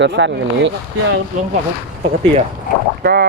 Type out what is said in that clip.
รถสั้นกว่านี้ เตี้ยลงกว่าปกติอ่ะ ก็